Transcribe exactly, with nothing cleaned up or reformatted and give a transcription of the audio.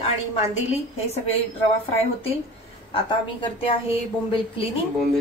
आणि मांदेली हे सगळे रवा फ्राय होतील. आता मी करते आहे बोंबील क्लिनिंग. बोंबील.